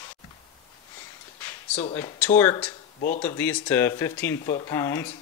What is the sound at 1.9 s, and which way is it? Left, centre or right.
Speech, centre.